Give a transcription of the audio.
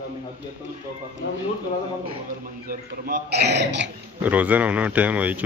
میں ہدیتاً تحفتاً پیش کرتے ہیں، قبول اور منظور فرما۔ روزے نا ہن ٹائم ہوئی۔